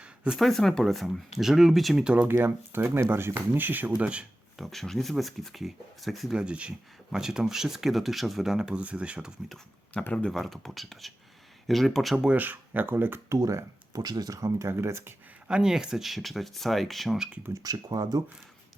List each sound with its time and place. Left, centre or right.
0.3 s speech: centre
2.2 s speech: right
4.5 s speech: centre
6.3 s speech: centre
9.9 s speech: centre
10.3 s speech: centre
12.1 s speech: centre; by 13.4 s right
13.4 s speech: right
14.0 s speech: right
15.4 s speech: centre
17.5 s speech: right